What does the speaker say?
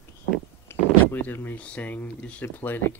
Tweeted me saying you should play the